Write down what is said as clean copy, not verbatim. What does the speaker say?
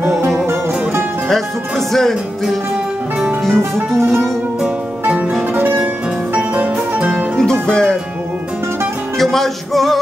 És o presente e o futuro do verbo que eu mais gosto.